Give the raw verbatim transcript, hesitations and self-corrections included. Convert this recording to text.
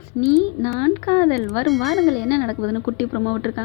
நீ நான் காதல் வரும் வாரங்கள் என்ன நடக்குதுன்னு குட்டி ப்ரோமோ விட்டுருக்காங்க.